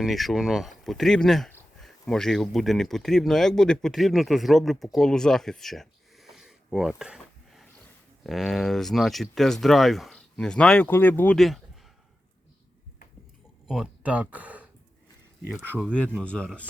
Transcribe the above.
Що воно потрібне. Може, його буде не потрібно. А як буде потрібно, то зроблю по колу захист ще. От. Значить, тест-драйв не знаю, коли буде. От так. Якщо видно зараз.